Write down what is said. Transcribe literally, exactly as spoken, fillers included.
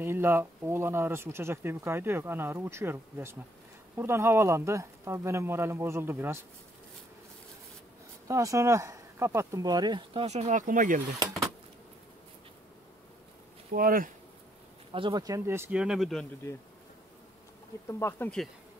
İlla oğul ana arısı uçacak diye bir kaydı yok. Ana arı uçuyor resmen. Buradan havalandı. Tabii benim moralim bozuldu biraz. Daha sonra kapattım bu arıyı. Daha sonra aklıma geldi. Bu arı acaba kendi eski yerine mi döndü diye. Gittim baktım ki.